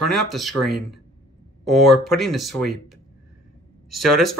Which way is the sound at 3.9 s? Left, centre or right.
Right.